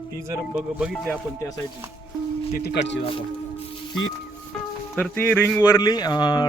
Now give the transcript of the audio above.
ती जर बघितली आपण त्या साईडची, ती तिकडची दाखवा ती, तर ती रिंग वरली.